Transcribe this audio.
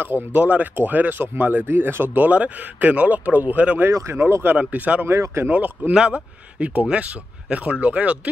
Con dólares coger esos maletines, esos dólares que no los produjeron ellos, que no los garantizaron ellos, que no los nada, y con eso es con lo que ellos